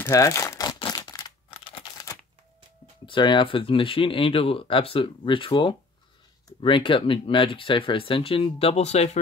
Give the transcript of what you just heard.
Pack. Starting off with Machine Angel Absolute Ritual, Rank Up Magic Cipher Ascension, Double Cipher.